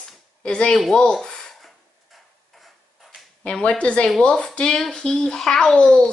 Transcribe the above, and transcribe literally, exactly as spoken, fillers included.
Is a wolf. And what does a wolf do? He howls.